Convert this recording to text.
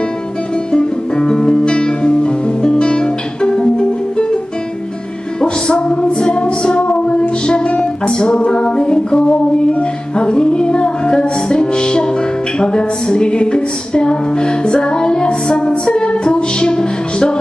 Уж солнце все выше, оседланы кони, огни на кострищах погасли и спят за лесом цветущим, что.